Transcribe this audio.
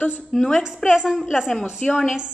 No expresan las emociones.